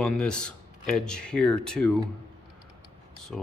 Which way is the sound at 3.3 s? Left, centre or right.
Centre.